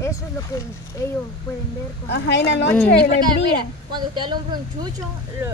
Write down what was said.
Eso es lo que ellos pueden ver. Ajá, en la noche les brilla. Mira, cuando usted alumbra un chucho,